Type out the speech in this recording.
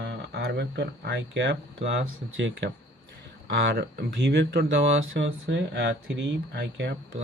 R vector I cap plus J cap, R V vector দেওয়া আছে হচ্ছে 3 I cap.